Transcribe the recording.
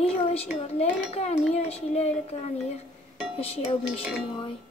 Hier zo is hij wat lelijker en hier is hij lelijker en hier is hij ook niet zo mooi.